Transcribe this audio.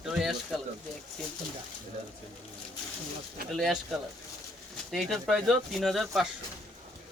এটা হলো ash colour, এটা হলো অ্যাশ কালার। তো এটার প্রাইসও 3500।